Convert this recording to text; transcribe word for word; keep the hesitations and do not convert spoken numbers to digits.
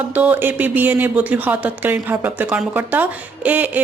সদ্য এপিবিএন এ বদলি হওয়া তৎকালীন ভারপ্রাপ্ত কর্মকর্তা এ।